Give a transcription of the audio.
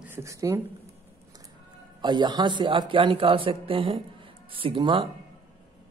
16। और यहां से आप क्या निकाल सकते हैं, सिग्मा।